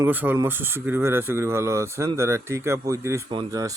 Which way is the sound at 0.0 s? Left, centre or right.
Centre.